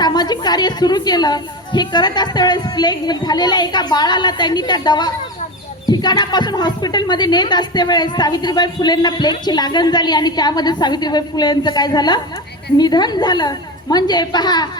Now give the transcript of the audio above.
सामाजिक कार्य सुरू केलं. हे करत असता वेळेस प्लेग झालेल्या एका बाळाला त्यांनी त्या दवा ठिकाणापासून हॉस्पिटलमध्ये नेत असते वेळेस सावित्रीबाई फुलेंना प्लेगची लागण झाली आणि त्यामध्ये सावित्रीबाई फुले यांचं काय झालं? निधन झालं. म्हणजे पहा.